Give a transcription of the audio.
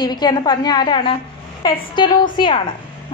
ജീവിക്കുക എന്ന് പറഞ്ഞ ആരാണ്? പെസ്റ്റലോസിയാണ്.